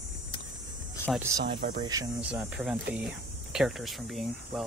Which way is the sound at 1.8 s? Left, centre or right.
Centre.